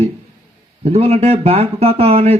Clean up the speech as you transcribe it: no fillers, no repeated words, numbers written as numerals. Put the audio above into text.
ఎందువల్లంటే బ్యాంకు ఖాతా అనేది.